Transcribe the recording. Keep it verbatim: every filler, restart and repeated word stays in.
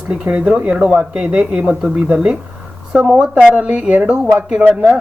ಹೇಳಿದ್ರು. ಎರಡು ವಾಕ್ಯ ಇದೆ ಎ ಮತ್ತು ಬಿದಲ್ಲಿ. ಸೊ ಮೂವತ್ತಾರಲ್ಲಿ ಎರಡು ವಾಕ್ಯಗಳನ್ನು.